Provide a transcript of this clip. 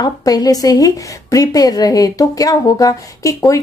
आप पहले से ही प्रिपेयर रहे तो क्या होगा कि कोई